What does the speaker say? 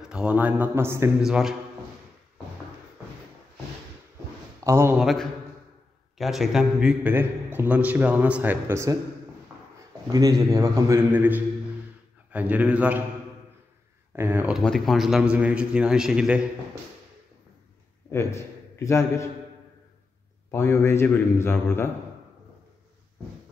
Tavan aydınlatma sistemimiz var. Alan olarak gerçekten büyük ve de kullanışlı bir alana sahip burası. Güney cepheye bakan bölümde bir penceremiz var. Otomatik panjurlarımız mevcut yine aynı şekilde. Evet, güzel bir banyo WC bölümümüz var burada.